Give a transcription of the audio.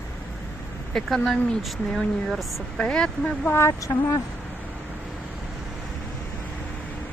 Економічний університет ми бачимо.